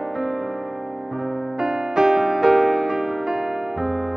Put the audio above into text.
(no speech)